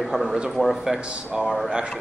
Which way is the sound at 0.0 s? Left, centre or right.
Centre.